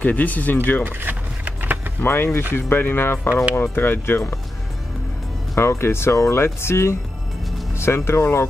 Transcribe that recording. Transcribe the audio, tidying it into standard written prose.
Okay, this is in German. My English is bad enough, I don't want to try German. Okay, so let's see. Central lock.